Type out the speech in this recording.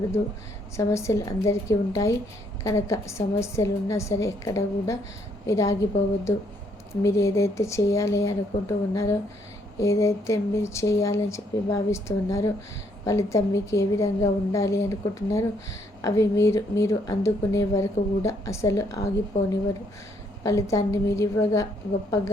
సమస్యలు అందరికీ ఉంటాయి. కనుక సమస్యలు ఉన్నా సరే ఎక్కడ కూడా మీరు ఆగిపోవద్దు. మీరు ఏదైతే చేయాలి అనుకుంటూ ఉన్నారో, ఏదైతే మీరు చేయాలని చెప్పి భావిస్తూ ఉన్నారో, ఫలితం మీకు ఏ విధంగా ఉండాలి అనుకుంటున్నారో అవి మీరు అందుకునే వరకు కూడా అసలు ఆగిపోనివ్వరు. ఫలితాన్ని మీరు ఇవ్వగా గొప్పగా.